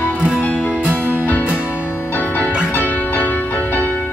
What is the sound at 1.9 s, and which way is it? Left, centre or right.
Music, left.